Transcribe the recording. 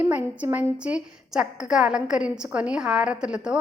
మంచి మంచి చక్కగా అలంకరించుకొని హారతులతో.